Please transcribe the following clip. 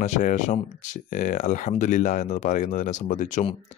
ശേഷം അൽഹംദുലില്ലാ എന്ന് പറയുന്നതിനെ സംബന്ധിച്ചും.